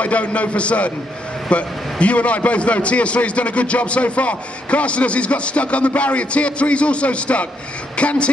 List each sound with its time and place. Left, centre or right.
0.0 s a man's voice: left